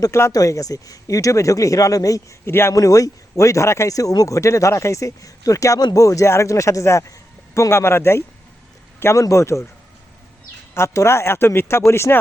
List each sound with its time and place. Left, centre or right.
0.2 s speech: left
2.5 s speech: left
2.7 s speech: left
4.4 s speech: left
10.8 s speech: left